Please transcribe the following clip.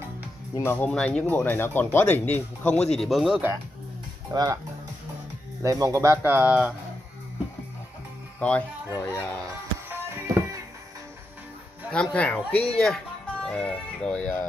Nhưng mà hôm nay những cái bộ này nó còn quá đỉnh đi, không có gì để bơ ngỡ cả các bác ạ. Đây mong các bác coi rồi tham khảo kỹ nha. Rồi.